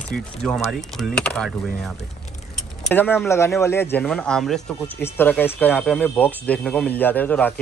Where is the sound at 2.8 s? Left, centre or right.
Centre.